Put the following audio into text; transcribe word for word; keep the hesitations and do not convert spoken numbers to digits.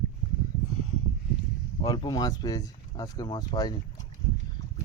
অল্প মাছ পেয়েছি আজকে, মাছ পাইনি।